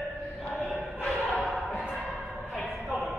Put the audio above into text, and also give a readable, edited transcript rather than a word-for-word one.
太激动了。